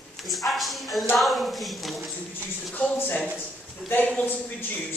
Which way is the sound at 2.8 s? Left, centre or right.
Centre.